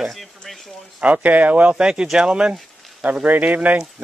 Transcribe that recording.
Okay, I will. Thank you, gentlemen. Have a great evening.